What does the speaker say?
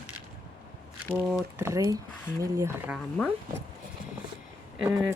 По 3 міліграма.